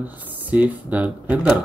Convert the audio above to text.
Shift dan Enter.